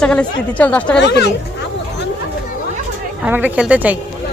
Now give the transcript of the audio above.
টাকা স্মৃতি, চল 10 টাকা দিয়ে খেলি। আমি একটা খেলতে চাই।